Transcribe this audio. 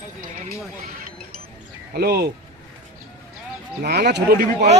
Hello, না না, ছোট ডিবি।